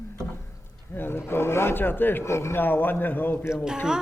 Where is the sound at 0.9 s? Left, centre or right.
Left.